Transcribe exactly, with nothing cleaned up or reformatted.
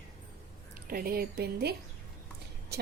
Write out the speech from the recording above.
Ready అయిపోయింది.